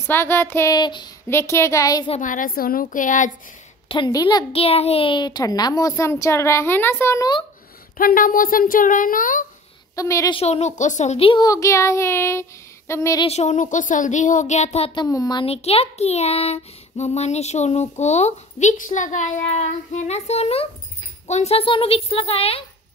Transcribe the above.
स्वागत है। देखिए गाइस, हमारा सोनू के आज ठंडी लग गया है। ठंडा मौसम चल रहा है ना सोनू, ठंडा मौसम चल रहा है ना, तो मेरे सोनू को सर्दी हो गया है। तो मेरे सोनू को सर्दी हो गया था तो मम्मा ने क्या किया, मम्मा ने सोनू को विक्स लगाया है ना सोनू। कौन सा सोनू विक्स लगाया?